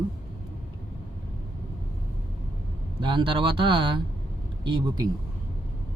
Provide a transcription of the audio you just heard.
దాని తర్వాత ఈ బుకింగ్.